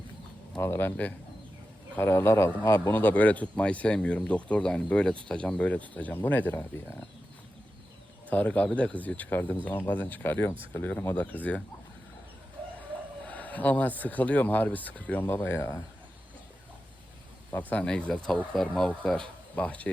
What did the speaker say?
Vallahi ben bir kararlar aldım. Abi bunu da böyle tutmayı sevmiyorum. Doktor da hani böyle tutacağım, böyle tutacağım. Bu nedir abi ya? Tarık abi de kızıyor çıkardığım zaman, bazen çıkarıyorum, sıkılıyorum, o da kızıyor. Ama sıkılıyorum, harbi sıkılıyorum baba ya. Baksana ne güzel tavuklar, mavuklar, bahçe.